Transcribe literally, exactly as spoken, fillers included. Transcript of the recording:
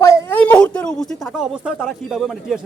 এই মুহূর্তের উপস্থিত থাকা অবস্থায় তারা কিভাবে মানে টিয়ার।